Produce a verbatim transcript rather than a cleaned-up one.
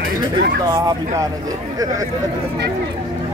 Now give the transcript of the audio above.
He's not a happy man, is he?